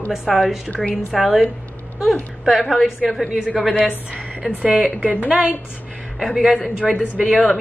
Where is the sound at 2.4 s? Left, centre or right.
Centre.